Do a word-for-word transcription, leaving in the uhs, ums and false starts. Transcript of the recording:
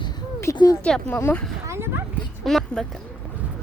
Piknik yapmamı. Anne bak. Buna bakın.